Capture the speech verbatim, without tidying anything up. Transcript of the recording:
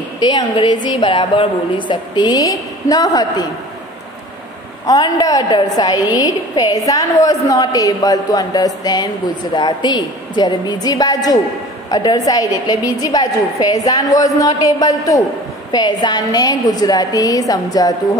તે અંગ્રેજી બરાબર બોલી શકતી ન હતી. On the other side, Faizan was not able to understand Gujarati. જ્યારે બીજી બાજુ, અધર સાઈડ એટલે બીજી બાજુ, Faizan was not able to, ફૈઝાનને Gujarati સમજાતું.